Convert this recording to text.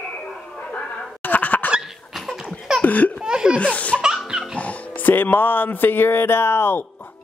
Say, Mom, figure it out.